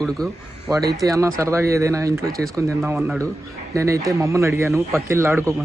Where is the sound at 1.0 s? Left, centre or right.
Centre.